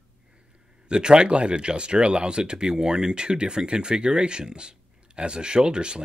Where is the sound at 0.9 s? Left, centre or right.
Right.